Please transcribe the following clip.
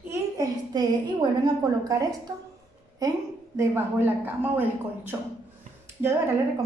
Y vuelven a colocar esto en debajo de la cama o el colchón. Yo de verdad les recomiendo.